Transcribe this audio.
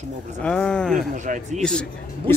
Образом. И размножается.